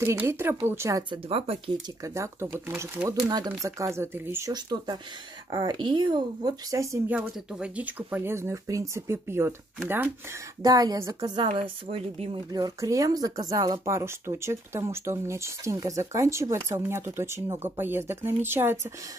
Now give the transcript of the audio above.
3 литра, получается, 2 пакетика, да, кто вот может воду на дом заказывать или еще что-то. И вот вся семья вот эту водичку полезную, в принципе, пьет, да. Далее заказала свой любимый блер-крем, заказала пару штучек, потому что он у меня частенько заканчивается, у меня тут очень много поездок намечается.